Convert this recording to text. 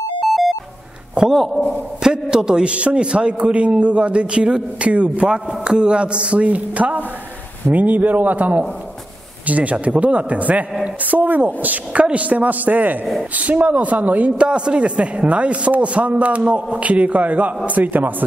このペットと一緒にサイクリングができるっていうバッグがついたミニベロ型の自転車ということになってるんですね。装備もしっかりしてまして、シマノさんのインター3ですね、内装3段の切り替えがついてます。